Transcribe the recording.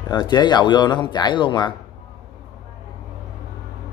Chế dầu vô nó không chảy luôn mà.